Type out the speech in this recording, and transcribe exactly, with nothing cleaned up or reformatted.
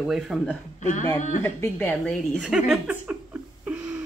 Away from the big Ah. bad, big bad ladies. Right.